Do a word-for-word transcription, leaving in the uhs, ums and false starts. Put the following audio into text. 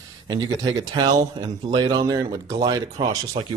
And you could take a towel and lay it on there and it would glide across just like you